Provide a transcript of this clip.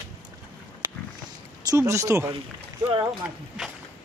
चुप जस्तो।